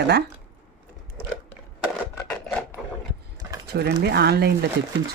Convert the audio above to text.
కదా. చూడండి, ఆన్లైన్లో.